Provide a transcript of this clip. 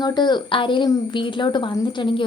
ഇങ്ങോട്ട് ആരെങ്കിലും വീട്ടിലോട്ട് വന്നിട്ടുണ്ടെങ്കിൽ.